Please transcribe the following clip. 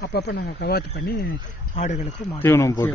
அப்பப்போ நாங்கள் கவாத்து பண்ணி ஆடுகளுக்கும் தீவனம் போட்டு.